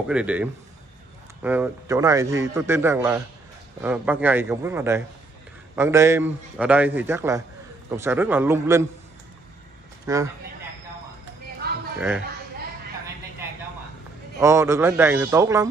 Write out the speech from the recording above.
Cái địa điểm chỗ này thì tôi tin rằng là ban ngày cũng rất là đẹp, ban đêm ở đây thì chắc là cũng sẽ rất là lung linh ha. Okay. Ồ, được lên đèn thì tốt lắm.